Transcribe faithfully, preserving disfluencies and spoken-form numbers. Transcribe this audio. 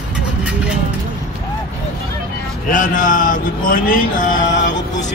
Yan, ah, good morning. Ah, ako po si